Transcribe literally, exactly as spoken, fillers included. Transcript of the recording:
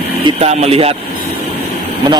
Kita melihat.